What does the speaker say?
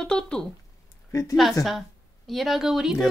Tot tu. Fetița. Lasă. Era găurită.